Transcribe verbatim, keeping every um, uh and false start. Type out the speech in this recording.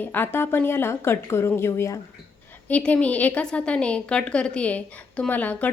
आता आपण याला कट करून घेऊया. इथे मी एकाच हाताने कट करते, तुम्हाला कट.